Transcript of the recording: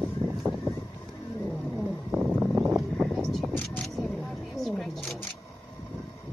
Those two big boys have hardly a scratch on them.